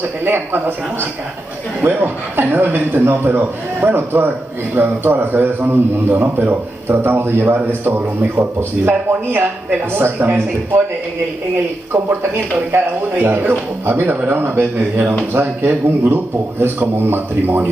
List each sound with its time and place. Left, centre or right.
0.2 s a man's voice: right
1.8 s a man's voice: right
12.2 s speech: right
13.1 s a man's voice: right
14.2 s speech: right
15.7 s speech: right
16.6 s a man's voice: right